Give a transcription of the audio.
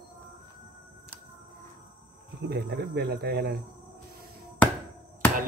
ବେଲାରେ ବେଲାଟା ହେଲାଣି।